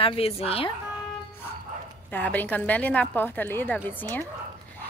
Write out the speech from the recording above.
A vizinha. Tava brincando bem ali na porta ali da vizinha.